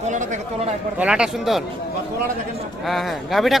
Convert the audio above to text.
গলাটা সুন্দর। হ্যাঁ হ্যাঁ, গাভীটা।